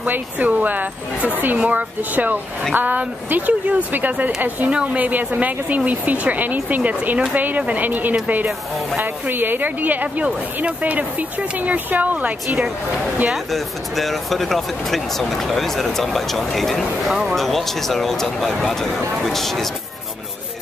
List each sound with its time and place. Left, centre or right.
0.0 s speech: right
13.3 s speech: centre
17.4 s speech: centre